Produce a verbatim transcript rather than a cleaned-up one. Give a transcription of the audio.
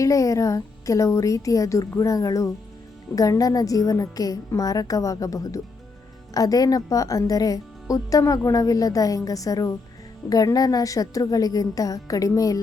ಮಹಿಳೆಯರ ಕೆಲವು ರೀತಿಯ ದುರ್ಗುಣಗಳು ಗಂಡನ ಜೀವನಕ್ಕೆ ಮಾರಕವಾಗಬಹುದು. ಅದೇನಪ್ಪ ಅಂದರೆ, ಉತ್ತಮ ಗುಣವಿಲ್ಲದ ಹೆಂಗಸರು ಗಂಡನ ಶತ್ರುಗಳಿಗಿಂತ ಕಡಿಮೆ ಇಲ್ಲ.